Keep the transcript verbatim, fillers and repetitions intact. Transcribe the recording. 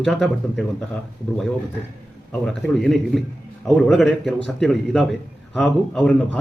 ಸುಜಾತಾ ಭಟ್ ಅಂತ ಹೇಳುವಂತಹ ಒಬ್ಬರು ವಯೋವೃದ್ಧರು. ಅವರ ಕಥೆಗಳು ಏನೇ ಇರಲಿ, ಅವರ ಒಳಗಡೆ ಕೆಲವು ಸತ್ಯಗಳು ಇದ್ದಾವೆ ಹಾಗೂ ಅವರನ್ನು.